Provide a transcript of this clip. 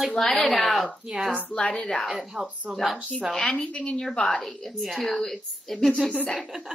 Let it out. Yeah. Just let it out. It helps so much. Don't keep anything in your body. It makes you sick.